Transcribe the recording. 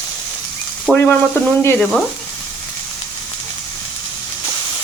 পরিমাণ মতো নুন দিয়ে দেব।